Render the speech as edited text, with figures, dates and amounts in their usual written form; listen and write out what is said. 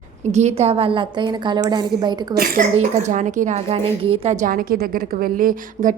గీత వాళ్ళ అత్తయ్యను కలవడానికి బయటకు వస్తుంది. ఇక జానకి రాగానే గీత జానకి దగ్గరకు వెళ్ళి.